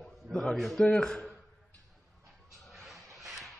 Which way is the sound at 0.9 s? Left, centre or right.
Centre.